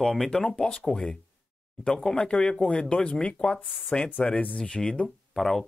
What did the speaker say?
Atualmente eu não posso correr. Então como é que eu ia correr? 2.400 era exigido para